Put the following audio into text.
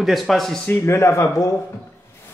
D'espace ici, le lavabo.